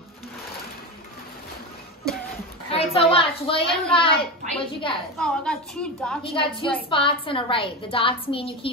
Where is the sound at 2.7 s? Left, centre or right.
Centre.